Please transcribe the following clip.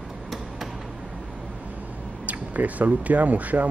Ok, salutiamo, usciamo.